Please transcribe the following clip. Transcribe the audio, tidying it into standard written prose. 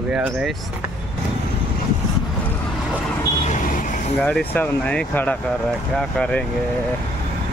गया गाइस, गाड़ी सब नहीं खड़ा कर रहा है, क्या करेंगे।